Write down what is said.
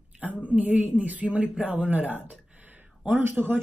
A nisu imali pravo na rad. Ono što hoću